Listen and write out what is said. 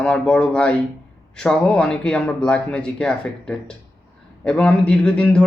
আমার বড় ভাই সহ অনেকেই আমরা ব্ল্যাক ম্যাজিকে অ্যাফেক্টেড। এবং আমি দীর্ঘদিন ধরে।